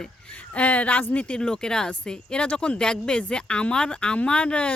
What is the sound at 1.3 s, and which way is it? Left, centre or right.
Speech, centre.